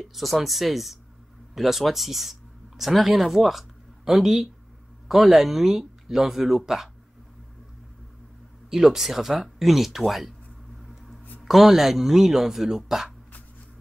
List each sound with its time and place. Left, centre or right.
0.0 s speech: centre
8.6 s speech: centre
11.4 s speech: centre